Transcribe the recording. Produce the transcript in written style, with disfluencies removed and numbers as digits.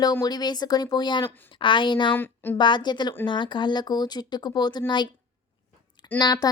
ముడివేసుకొని పోయాను. ఆయన బాధ్యతలు నా కాళ్లకు చుట్టుకుపోతున్నాయి. నా.